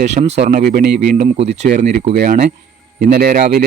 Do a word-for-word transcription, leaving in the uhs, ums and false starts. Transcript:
ശേഷം സ്വർണ്ണ വിപണി വീണ്ടും കുതിച്ചുയർന്നിരിക്കുകയാണ്. ഇന്നലെ രാവിലെ.